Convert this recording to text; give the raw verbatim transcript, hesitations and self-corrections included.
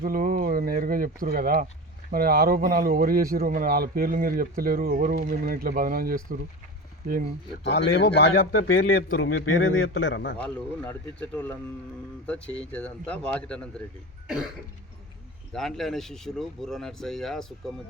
రైతులు నేరుగా చెప్తున్నారు కదా, మరి ఆరోపణలు ఎవరు చేసిర్రు? మరి వాళ్ళ పేర్లు మీరు చెప్తలేరు. ఎవరు మిమ్మల్ని ఇట్లా బదనాం చేస్తున్నారు? ఏం? వాళ్ళేమో బాగా చెప్తే పేర్లు చెప్తారు, మీరు పేరు ఏంది చెప్తలేరు అన్న. వాళ్ళు నడిపించేటోళ్ళంతా చేయించేదంతా వాకిటి అనంతరెడ్డి. దాంట్లో ఆయన శిష్యులు బుర్ర నర్సయ్య, సుక్కము.